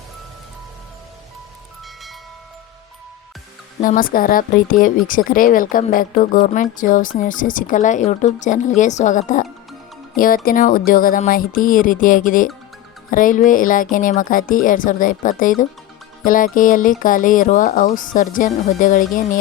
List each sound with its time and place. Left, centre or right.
3.8 s speech: left